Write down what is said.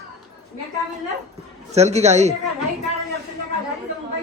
मी काय म्हणलं? चल की गाई. संध्याकाळ झाली, संध्याकाळ झाली तर मग.